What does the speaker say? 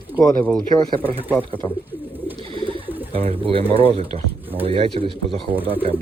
Кого не вийшла перша кладка там. Там ж були морози, то могли яйця десь позахолодати.